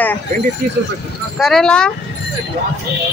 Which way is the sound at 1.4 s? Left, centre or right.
Centre.